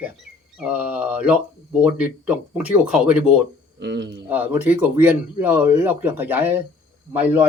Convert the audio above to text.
เลาะโบสถ์นี่ต้องบางทีก็เข้าไปในโบสถ์ อืม บางทีก็เวียนเราเครื่องขยายไม้ลอย